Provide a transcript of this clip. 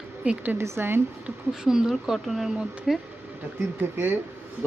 একটা ডিজাইন, এটা খুব সুন্দর কটনের মধ্যে। এটা 3 থেকে।